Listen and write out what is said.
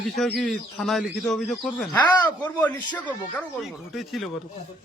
বিষয়ে কি থানায় লিখিত অভিযোগ করবেন? হ্যাঁ, করবো, নিশ্চয় করবো। কেন করবো না? ঘটেছিল গতকাল?